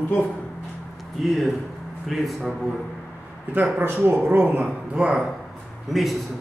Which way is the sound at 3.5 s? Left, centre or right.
Right.